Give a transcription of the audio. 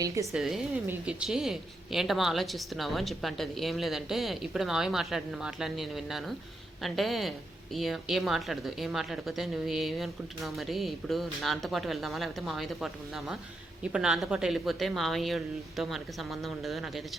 Milk ఇస్తుంది. Milk ఇచ్చి ఏంటమ్మా ఆలోచిస్తున్నావు అని చెప్పి అంటది. ఏం లేదంటే ఇప్పుడు మామయ్య మాట్లాడిన మాట్లాడి నేను విన్నాను అంటే ఏం మాట్లాడదు. ఏం మాట్లాడకపోతే నువ్వు ఏమి అనుకుంటున్నావు మరి, ఇప్పుడు నాన్నతో పాటు వెళ్దామా లేకపోతే మామయ్యతో పాటు ఉందామా? ఇప్పుడు నాన్నతో పాటు వెళ్ళిపోతే మామయ్యతో మనకి సంబంధం ఉండదు, నాకైతే.